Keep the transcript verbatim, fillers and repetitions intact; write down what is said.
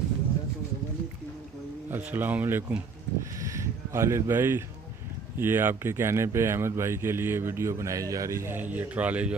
अस्सलाम वालेकुम खालिद भाई, ये आपके कहने पे अहमद भाई के लिए वीडियो बनाई जा रही है। ये ट्राले जो।